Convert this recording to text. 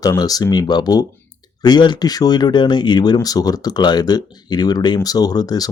Simi Babu. Reality ഷോയിലൂടെയാണ് ഇരുവരും സുഹൃത്തുക്കളായത്. ഇരുവരുടെയും സൗഹൃദത്തെ.